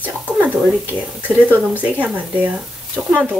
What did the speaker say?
조금만 더 올릴게요. 그래도 너무 세게 하면 안 돼요. 조금만 더.